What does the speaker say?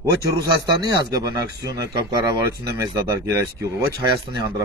Ոչ Ռուսաստանի ազգաբնակչությունը կամ կառավարությունը մեզ դատարկել այս գյուղը, ոչ Հայաստանի։